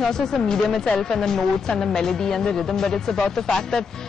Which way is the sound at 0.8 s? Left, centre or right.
Left.